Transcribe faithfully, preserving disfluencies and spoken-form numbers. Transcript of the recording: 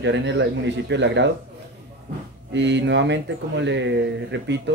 En el municipio de Lagrado. Y nuevamente, como le repito,